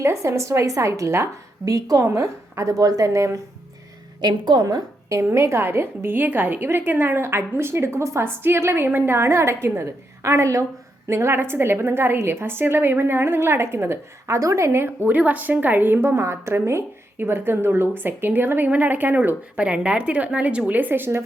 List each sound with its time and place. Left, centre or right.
0.0 s a woman's voice: right
1.6 s a woman's voice: right
2.0 s a woman's voice: right
4.2 s a woman's voice: right
4.6 s a woman's voice: right
14.3 s a woman's voice: right
15.1 s speech: right
19.6 s speech: centre; by 21.2 s right